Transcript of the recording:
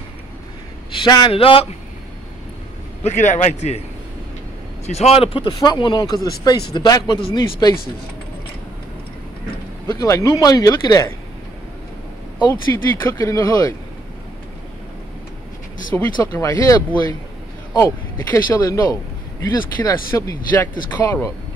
Shine it up. Look at that right there. See, it's hard to put the front one on because of the spaces. The back one doesn't need spaces. Looking like new money there. Look at that. OTD cooking in the hood. This is what we talking right here, boy. Oh, in case y'all didn't know, you just cannot simply jack this car up.